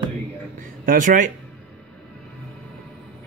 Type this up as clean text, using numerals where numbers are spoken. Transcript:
There you go. That's right.